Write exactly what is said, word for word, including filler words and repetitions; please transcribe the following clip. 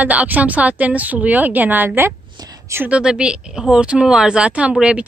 Akşam saatlerinde suluyor genelde. Şurada da bir hortumu var zaten. Buraya bir